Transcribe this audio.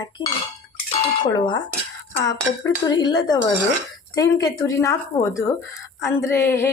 ಹಾಕಿ ಇಟ್ಕೊಳ್ಳುವ. ಕೊಬ್ಬರಿ ತುರಿ ಇಲ್ಲದವರು ತೆಂಗಿನಕಾಯಿ ತುರಿನ ಹಾಕ್ಬೋದು. ಅಂದರೆ.